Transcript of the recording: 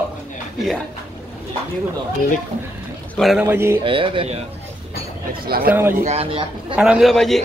Iya. Selamat datang, Pak Haji. Iya deh. Selamat Pak Haji. Pembukaan ya. Alhamdulillah, Pak Haji.